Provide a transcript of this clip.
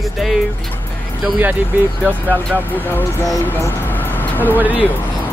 Dave, you know we got this big Bessemer, Alabama with the whole game, you know. Tell me what it is.